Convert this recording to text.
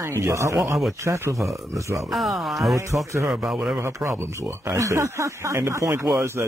Yes, I would chat with her, Miss Roberts. Oh, I would talk to her about whatever her problems were. I see. And the point was that